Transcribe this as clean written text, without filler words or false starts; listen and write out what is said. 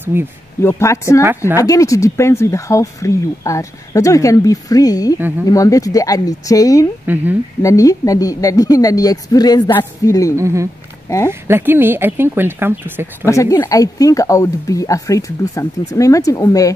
With your partner. Partner. Again, it depends with how free you are. Unajua, you can be free, nimwambie today ani chain na ni experience that feeling, eh? Lakini I think when it comes to sex toys, But again, I think I would be afraid to do something. So, now imagine ume.